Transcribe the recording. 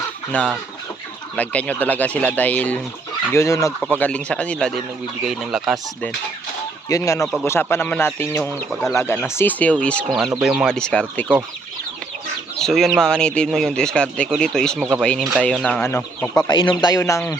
Na lagyan nyo talaga sila dahil yun yung nagpapagaling sa kanila din, nagbibigay ng lakas din. Yun nga no, pag-usapan naman natin yung pag-alaga ng sisiw is kung ano ba yung mga diskarte ko. So yun mga kanitive no, yung diskarte ko dito is magpapainom tayo ng ano, magpapainom tayo ng